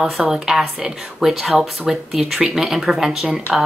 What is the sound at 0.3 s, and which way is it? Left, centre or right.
Speech, centre.